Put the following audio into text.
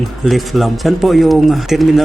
left lamp. Saan po yung terminal?